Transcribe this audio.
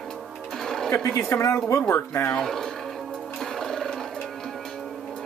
Got piggies coming out of the woodwork now.